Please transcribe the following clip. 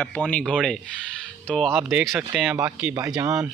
Pony घोड़े, तो आप देख सकते हैं। बाकी भाईजान।